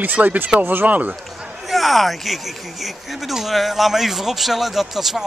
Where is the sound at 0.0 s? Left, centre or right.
Right.